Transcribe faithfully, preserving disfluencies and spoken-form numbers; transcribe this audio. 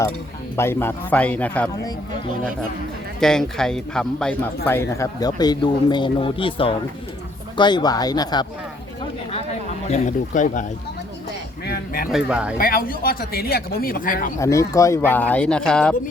ใบหมากไฟนะครับ นี่นะครับ แกงไข่ผำใบหมากไฟนะครับ เดี๋ยวไปดูเมนูที่สอง ก้อยหวายนะครับ เนี่ยมาดูก้อยหวาย ก้อยหวาย ไปเอาอยู่ออสเตรเลียกับบ่มีบักไข่ผำ อันนี้ก้อยหวายนะครับ